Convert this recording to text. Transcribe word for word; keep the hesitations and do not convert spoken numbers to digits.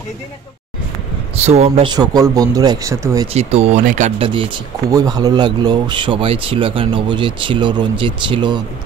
So আমরা সকল বন্ধুরা একসাথে হয়েছি, তো অনেক আড্ডা দিয়েছি, খুবই ভালো লাগলো। সবাই ছিল এখানে, নবজিৎ ছিল, রঞ্জিত ছিল।